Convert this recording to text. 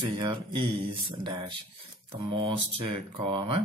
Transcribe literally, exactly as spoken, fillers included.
Is dash the most common.